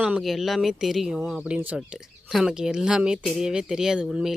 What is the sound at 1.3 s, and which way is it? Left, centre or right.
Speech, centre.